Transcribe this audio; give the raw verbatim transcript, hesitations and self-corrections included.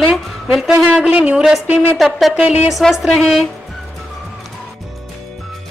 मिलते हैं अगली न्यू रेसिपी में, तब तक के लिए स्वस्थ रहें।